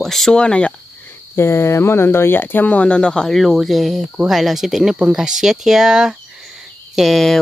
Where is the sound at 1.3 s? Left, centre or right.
Left.